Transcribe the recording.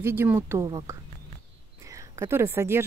В виде мутовок, которые содержат.